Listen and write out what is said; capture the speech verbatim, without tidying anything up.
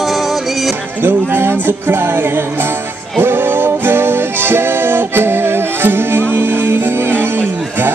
Those lambs are crying. Oh, good shepherd, feed.